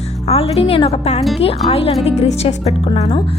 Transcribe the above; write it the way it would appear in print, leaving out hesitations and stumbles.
Already నేను ఒక ప్యాన్కి ఆయిల్ అనేది గ్రీస్ చేసి పెట్టుకున్నాను.